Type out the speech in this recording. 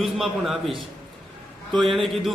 ન્યૂઝમાં પણ આપીશ. તો એણે કીધું.